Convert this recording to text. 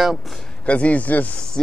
Because he's just,